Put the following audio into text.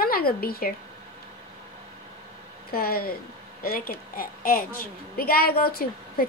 I'm not gonna be here. Cause like an edge. We gotta go to.